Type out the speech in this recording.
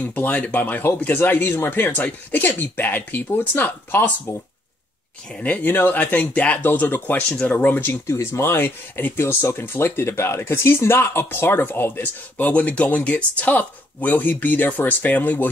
Blinded by my hope, because these are my parents. Like, they can't be bad people. It's not possible. Can it? You know, I think that those are the questions that are rummaging through his mind, and he feels so conflicted about it because he's not a part of all this. But when the going gets tough, will he be there for his family? Will